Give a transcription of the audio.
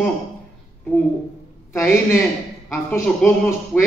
Που θα είναι αυτός ο κόσμος που